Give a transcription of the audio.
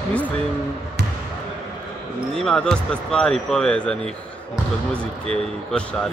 Mislim, ima dosta stvari povezanih kod muzike i košarke.